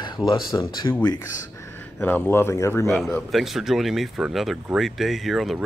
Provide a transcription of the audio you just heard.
Less than 2 weeks, and I'm loving every minute of it. Thanks for joining me for another great day here on the